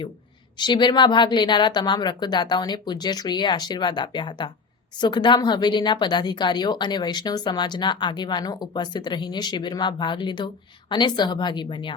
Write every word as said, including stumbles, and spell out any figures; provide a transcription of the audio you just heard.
શિબિરમાં ભાગ લેનારા તમામ રક્તદાતાઓને પૂજ્યશ્રીએ આશીર્વાદ આપ્યા હતા. સુખધામ હવેલીના પદાધિકારીઓ અને વૈષ્ણવ સમાજના આગેવાનો ઉપસ્થિત રહીને શિબિરમાં ભાગ લીધો અને સહભાગી બન્યા.